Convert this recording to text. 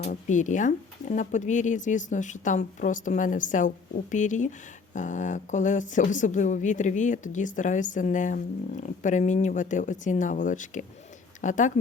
Пір'я на подвір'ї, звісно, що там просто в мене все у пір'ї. Коли це особливо вітер віє, тоді стараюся не перемінювати оці наволочки. А так.